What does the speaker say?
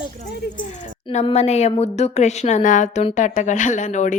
ನಮ್ಮನೆಯ ಮುದ್ದು ಕೃಷ್ಣನ ತುಂಟಾಟಗಳೆಲ್ಲ ನೋಡಿ.